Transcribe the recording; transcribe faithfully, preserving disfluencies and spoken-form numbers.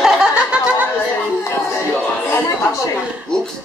And I can show you. Oops.